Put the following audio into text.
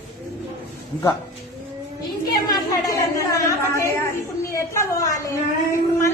ఇంకా ఇంకేం మాట్లాడాలి? ఇప్పుడు నేను ఎట్లా పోవాలి? ఇప్పుడు?